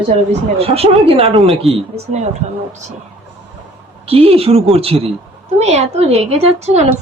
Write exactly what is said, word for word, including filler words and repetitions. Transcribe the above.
চলো বিছানায় ওঠো। সবসময় কি নাটক নাকি? বিছানায় ওঠো, আমি উঠছি। কি শুরু করছে রে? তুমি এত রেগে যাচ্ছ কেন?